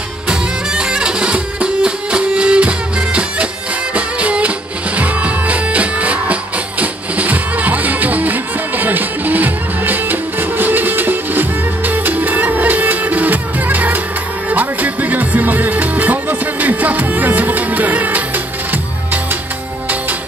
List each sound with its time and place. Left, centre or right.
0.3 s music: centre; by 18.8 s right